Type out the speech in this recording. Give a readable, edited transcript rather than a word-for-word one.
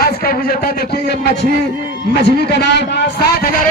आज का विजेता देखिए ये मछली का दाम 7000।